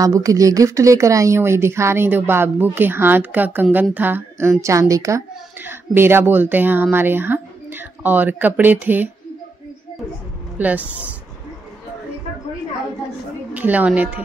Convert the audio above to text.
बाबू के लिए गिफ्ट लेकर आई हूँ, वही दिखा रही हूँ। तो बाबू के हाथ का कंगन था चांदी का, बेरा बोलते हैं हमारे यहाँ, और कपड़े थे, प्लस खिलौने थे।